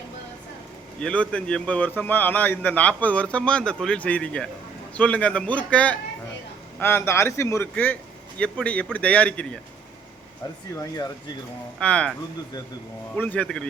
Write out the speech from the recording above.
75-80 வருஷமா. ஆனால் இந்த 40 வருஷமா இந்த தொழில் செய்கிறீங்க. சொல்லுங்க, அந்த முறுக்கை, அந்த அரிசி முறுக்கு எப்படி எப்படி தயாரிக்கிறீங்க? அரிசி வாங்கி அரைச்சிக்கிருவோம். உளுந்து சேர்த்துக்குவோம். உளுந்து சேர்த்துக்கிடுவீங்க.